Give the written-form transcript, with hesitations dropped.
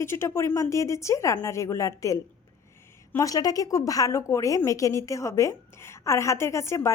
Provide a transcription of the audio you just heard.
কিছুটা পরিমাণ দিয়ে দিচ্ছি রান্নার রেগুলার তেল। মশলাটাকে খুব ভালো করে মেখে নিতে হবে। আর হাতের কাছে।